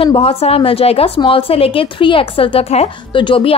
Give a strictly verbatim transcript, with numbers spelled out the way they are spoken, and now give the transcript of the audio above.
बहुत सारा मिल जाएगा, स्मॉल से लेके थ्री एक्सएल तक है। तो जो भी।